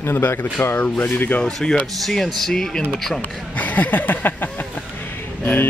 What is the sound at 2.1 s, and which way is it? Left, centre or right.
Speech, centre.